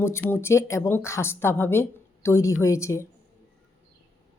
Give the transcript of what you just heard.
মুচমুচে এবং খাস্তাভাবে তৈরি হয়েছে।